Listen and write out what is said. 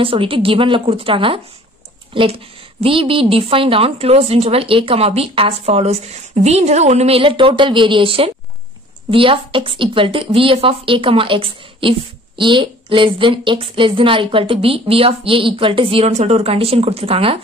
சொல்லிட்டு கிவன்ல கொடுத்துட்டாங்க. Let V be defined on closed interval a comma b as follows. Vன்றது ஒண்ணுமே இல்ல, total variation. V of x equal to Vf of a comma x if a less than x less than or equal to b, V of a equal to 0 ன்னு சொல்லிட்டு ஒரு condition கொடுத்திருக்காங்க.